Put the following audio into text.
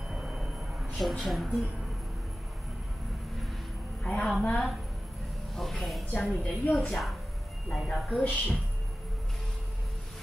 手沉地，还好吗？OK，将你的右脚来到鸽式。